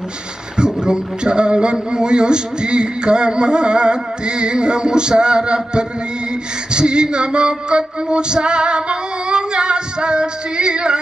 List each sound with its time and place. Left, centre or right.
0.6 s a man's voice: right
6.7 s music: right